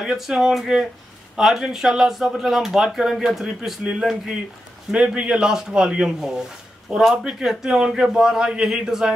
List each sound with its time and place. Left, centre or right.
0.0 s speech: centre
4.9 s speech: right